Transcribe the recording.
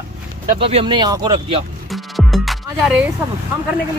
डब्बा भी हमने यहाँ को रख दिया। आ जा रहे हैं सब काम करने के लिए।